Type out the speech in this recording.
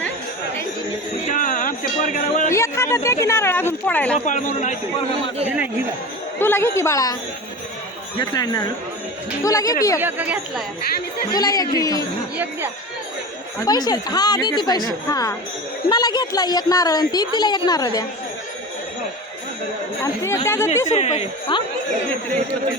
त्या आमच्या पोरग्याला ओळख. एक हातात द्या की नारळ अजून फोडायला. गोपाळ म्हणून आहे ते पोरगा माझा. तुला घे की बाळा. घेतलाय नारळ. तुला घे की एक. घेतलाय. तुला एक घे. एक द्या. पैसे हा देते पैसे. हा, मला घेतला एक नारळ आणि ती तिला एक नारळ द्या. आणि ते त्याचं 30 रुपये. हा.